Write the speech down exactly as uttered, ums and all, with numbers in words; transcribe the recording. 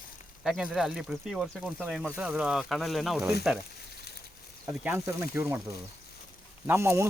ಯಾಕೆಂದರೆ ಅಲ್ಲಿ ಪ್ರತಿ ವರ್ಷಕ್ಕೆ ಒಂದ್ಸಲ ಏನು ಮಾಡ್ತಾರೆ, ಅದರ ಕಣಲೆನ ಅವ್ರು ತಿಂತಾರೆ. ಅದು ಕ್ಯಾನ್ಸರ್ನ ಕ್ಯೂರ್ ಮಾಡ್ತದೆ ಅದು. ನಮ್ಮ.